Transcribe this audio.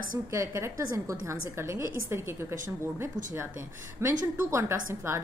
Characters इनको ध्यान से कर लेंगे, इस तरीके के क्वेश्चन बोर्ड में पूछे जाते हैं। Mention two contrasting flower.